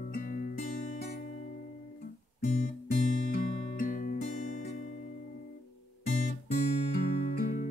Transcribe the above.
(no speech)